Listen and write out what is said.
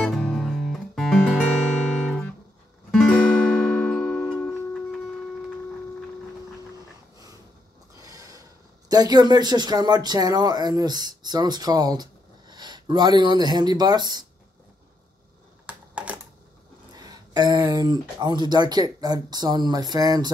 Thank you and make sure to subscribe my channel, and this song's called Riding on the Handibus. And I want to dedicate that song to my fans.